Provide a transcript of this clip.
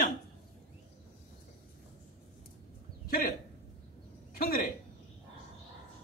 차렷 경례.